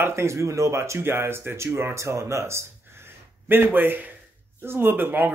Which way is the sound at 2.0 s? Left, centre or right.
Right.